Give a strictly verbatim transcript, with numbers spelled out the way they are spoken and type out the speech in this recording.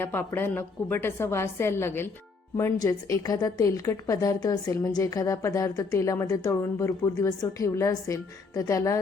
या पापड्यांना कुबट असा वास यायला लागेल. म्हणजेच एखादा तेलकट पदार्थ असेल, म्हणजे एखादा पदार्थ तेलामध्ये तळून भरपूर दिवस तो ठेवला असेल, तर त्याला.